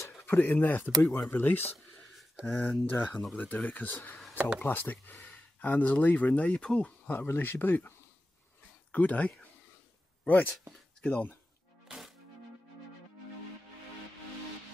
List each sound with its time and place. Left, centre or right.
0.2 s speech: left
2.7 s speech: left
6.4 s speech: left
7.1 s speech: left
8.9 s speech: left
11.0 s speech: left